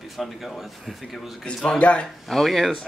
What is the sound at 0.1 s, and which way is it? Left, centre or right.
Speech, centre.